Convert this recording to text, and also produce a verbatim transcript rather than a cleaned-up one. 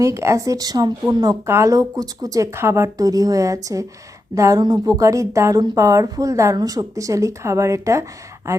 Acid সম্পূর্ণ কালো কুচকুচে খাবার তৈরি হয়ে আছে। দারুণ উপকারী, দারুণ পাওয়ারফুল, দারুণ শক্তিশালী খাবার এটা। আর।